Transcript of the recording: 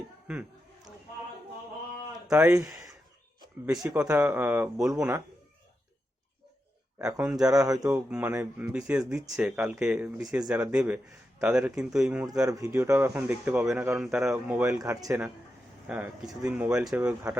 তাই বেশি কথা বলবো না। এখন যারা হয়তো মানে বিসিএস দিচ্ছে, কালকে বিসিএস যারা দেবে, তাদের কিন্তু এই মুহূর্তে আর ভিডিওটাও এখন দেখতে পাবে না, কারণ তারা মোবাইল ঘাঁটছে না। হ্যাঁ, কিছুদিন মোবাইল সেভাবে ঘাঁটা।